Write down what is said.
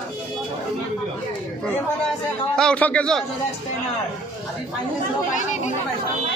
উঠক যাওক।